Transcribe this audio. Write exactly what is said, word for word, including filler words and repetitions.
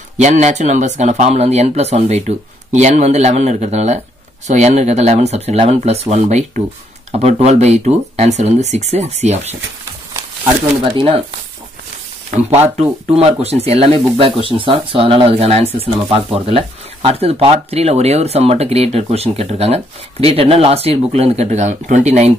N natural நம்பர்ஸ்க்கான formula வந்து n plus one by two. N வந்து eleven இருக்கிறதுனால so என் இருக்கிறது eleven substitute eleven plus one by two. அப்போ twelve by two answer வந்து six C option. அடுத்து வந்து பார்த்தீங்கன்னா part two two mark questions எல்லாமே book back questions தான். ஸோ அதனால அதுக்கான ஆன்சர்ஸ் நம்ம பார்க்க போகிறதில்ல. அடுத்தது பார்ட் த்ரீல ஒரே ஒரு சம் மட்டும் கிரியேட்டட் கொஸ்டின் கேட்டிருக்காங்க. கிரியேட்டட்னா லாஸ்ட் இயர் புக்ல இருந்து கேட்டிருக்காங்க. Twenty nine.